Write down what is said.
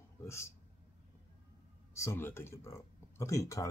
That's something to think about. I think